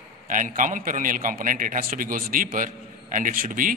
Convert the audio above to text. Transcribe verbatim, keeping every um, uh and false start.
And common peroneal component, it has to be goes deeper and it should be.